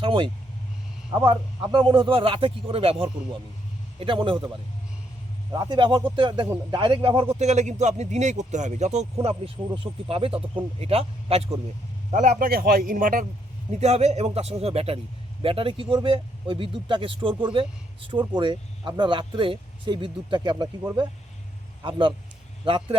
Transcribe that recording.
সাময়িক। আবার আপনার মনে হতে পারে রাতে কী করে ব্যবহার করব আমি, এটা মনে হতে পারে। রাতে ব্যবহার করতে দেখুন, ডাইরেক্ট ব্যবহার করতে গেলে কিন্তু আপনি দিনেই করতে হবে, যতক্ষণ আপনি সৌরশক্তি পাবে ততক্ষণ এটা কাজ করবে। তাহলে আপনাকে হয় ইনভার্টার নিতে হবে এবং তার সঙ্গে সঙ্গে ব্যাটারি। ব্যাটারি কী করবে, ওই বিদ্যুৎটাকে স্টোর করবে। স্টোর করে আপনার রাত্রে সেই বিদ্যুৎটাকে আপনার কী করবে, আপনার রাত্রে।